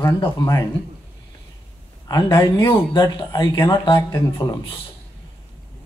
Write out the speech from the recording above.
Friend of mine, and I knew that I cannot act in films.